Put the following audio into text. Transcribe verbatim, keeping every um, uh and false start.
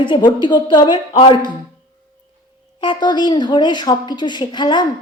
ভর্তি করতে হবে আর কি। এতদিন ধরে সব কিছু শেখালাম।